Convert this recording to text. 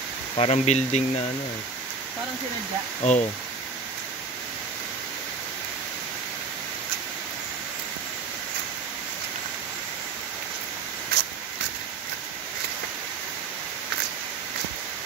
Parang building na ano. Parang sinadya. Oo.